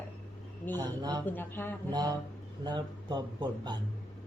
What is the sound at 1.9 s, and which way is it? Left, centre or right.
Speech, centre.